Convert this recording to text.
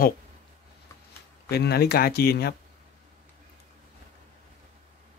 6 เป็นนาฬิกาจีนครับ